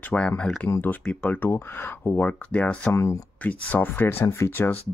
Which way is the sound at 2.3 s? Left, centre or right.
Centre.